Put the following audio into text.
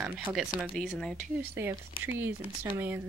He'll get some of these in there too, so they have trees and snowmans.